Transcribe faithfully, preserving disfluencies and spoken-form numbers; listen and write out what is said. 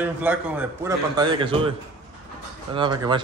Bien flaco, de pura pantalla que sube. Nada, para que vaya.